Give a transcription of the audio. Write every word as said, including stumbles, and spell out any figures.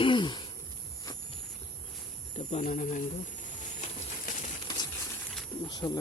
এটা বানানা ম্যাঙ্গো, মাশাআল্লাহ।